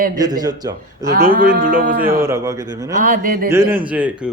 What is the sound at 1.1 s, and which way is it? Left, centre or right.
Speech, right.